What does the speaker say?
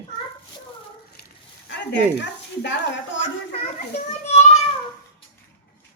আরে দেখাচ্ছি, দাঁড়াও, এত অধৈর্য।